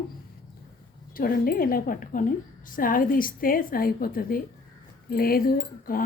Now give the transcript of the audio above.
చూడండి, ఇలా పట్టుకొని సాగదీస్తే సాగిపోతుంది, లేదు.